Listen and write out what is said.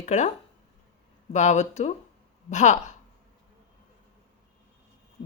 ఇక్కడ బావత్తు భ.